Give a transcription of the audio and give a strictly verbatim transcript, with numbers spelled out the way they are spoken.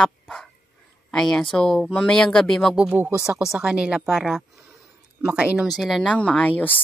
Ayan, so mamayang gabi magbubuhos ako sa kanila para makainom sila ng maayos.